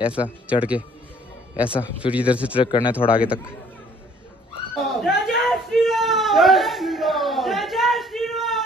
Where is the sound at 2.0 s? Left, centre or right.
Centre.